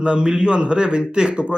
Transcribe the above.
На мільйон гривень тих, хто.